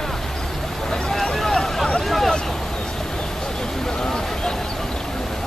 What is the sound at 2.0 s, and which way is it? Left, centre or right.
Vehicle, centre.